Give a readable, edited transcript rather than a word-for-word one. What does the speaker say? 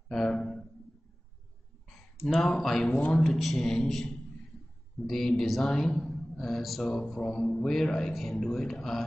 Now I want to change the design. So from where I can do it?